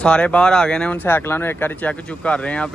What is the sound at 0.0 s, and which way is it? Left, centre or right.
Speech, centre.